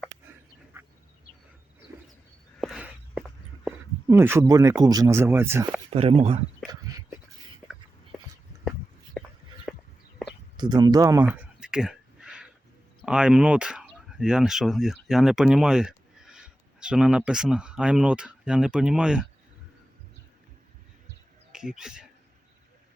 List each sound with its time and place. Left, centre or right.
2.6 s walk: centre
5.9 s speech: right
9.2 s a sound: centre
10.6 s speech: centre
11.3 s a sound: centre
13.0 s speech: centre
21.5 s speech: centre